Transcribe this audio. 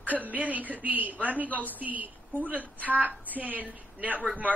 Committing could be, let me go see who the top 10 network marketers.